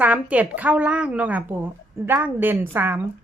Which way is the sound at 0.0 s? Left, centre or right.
Centre.